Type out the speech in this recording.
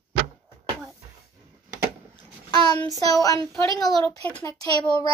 What? So I'm putting a little picnic table right.